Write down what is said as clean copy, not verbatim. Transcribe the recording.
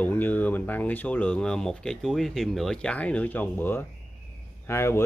Dụ như mình tăng cái số lượng một trái chuối thêm nửa trái nữa cho một bữa, hai bữa.